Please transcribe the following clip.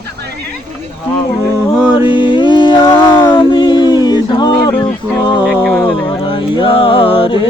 মরি আমি ধর ফরাইয়া রে।